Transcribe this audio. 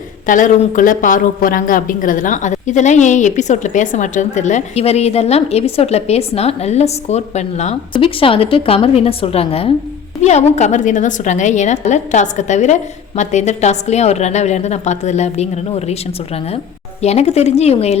தலை ரூமுக்குள்ளே பார்வை போகிறாங்க அப்படிங்கிறதெல்லாம். அது இதெல்லாம் ஏன் எபிசோட்ல பேச மாட்டேன்னு தெரியல. இவர் இதெல்லாம் எபிசோட்ல பேசினா நல்லா ஸ்கோர் பண்ணலாம். சுபிக்ஷா வந்துட்டு கமர்தீனை சொல்கிறாங்க. திவ்யாவும் கமர்தீனை தான் சொல்கிறாங்க. ஏன்னா கலர் டாஸ்க்கை தவிர மற்ற எந்த டாஸ்க்லேயும் அவர் நல்லா விளையாண்டு நான் பார்த்ததில்ல அப்படிங்கிறன்னு ஒரு ரீசன் சொல்கிறாங்க. எனக்கு தெரிஞ்சு இவங்க.